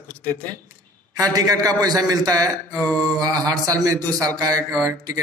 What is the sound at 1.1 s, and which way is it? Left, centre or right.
A man's voice, right.